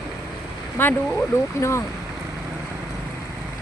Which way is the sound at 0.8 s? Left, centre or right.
Left.